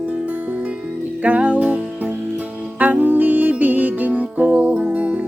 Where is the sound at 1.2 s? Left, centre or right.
Right.